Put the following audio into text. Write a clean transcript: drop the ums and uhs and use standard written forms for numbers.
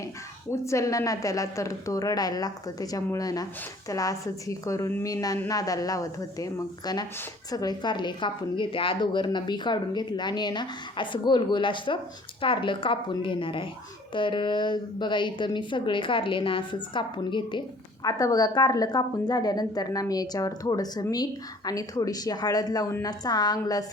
उचललं ना त्याला तर तो रडायला लागतो, त्याच्यामुळं ना त्याला असंच ही करून मी ना नादाला लावत होते. मग का ना सगळे कारले कापून घेते. अगोदर ना बी काढून घेतलं आणि आहे ना असं गोल गोल असं कारलं कापून घेणार आहे. तर बघा इथं मी सगळे कारले ना असंच कापून घेते. आता बघा कारलं कापून झाल्यानंतर ना मी याच्यावर थोडंसं मीठ आणि थोडीशी हळद लावून ना चांगलं असं.